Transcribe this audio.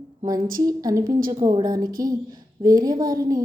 మంచి అనిపించుకోవడానికి వేరే వారిని.